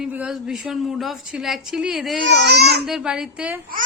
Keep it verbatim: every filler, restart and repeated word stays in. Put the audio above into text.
Because ভীষণ mood of ছিল actually এদের অরিন্দমদের বাড়িতে।